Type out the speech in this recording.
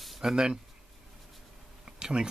And then coming